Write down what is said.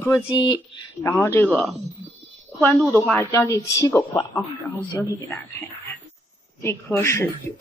桌机，然后这个宽度的话将近7个宽啊，然后形体给大家看一下，这颗是9。